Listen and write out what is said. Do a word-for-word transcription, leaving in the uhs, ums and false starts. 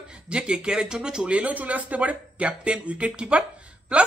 যে কেকেআর এর জন্য চলে এলেও চলে আসতে পারে, captain, wicket keeper plus.